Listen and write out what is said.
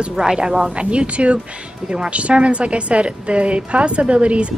Ride along on YouTube. You can watch sermons, like I said. The possibilities